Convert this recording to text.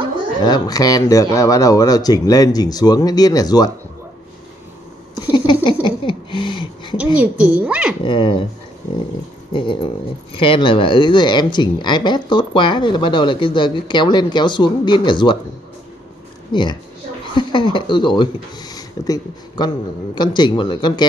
Đó, khen được là bắt đầu chỉnh lên chỉnh xuống, điên cả ruột. Em nhiều chuyện quá. Khen là bảo ừ rồi em chỉnh iPad tốt quá, nên là bắt đầu là cái giờ cứ kéo lên kéo xuống điên cả ruột nhỉ. Ôi rồi thì con chỉnh mà lại con kéo.